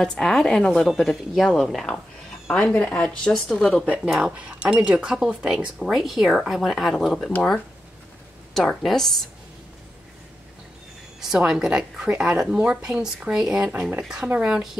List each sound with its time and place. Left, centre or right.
0.0 s a woman's voice: centre
3.9 s a woman's voice: centre
8.5 s a woman's voice: centre
11.1 s a woman's voice: centre